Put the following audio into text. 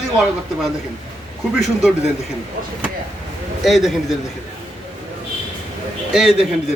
Order করতে পারেন। দেখেন খুবই সুন্দর ডিজাইন, দেখেন এই দেখেন ডিজাইন, দেখেন এই দেখেন ডিজাইন।